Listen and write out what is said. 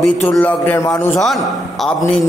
মিথুন লগ্নের মানুষ হন, আপনি।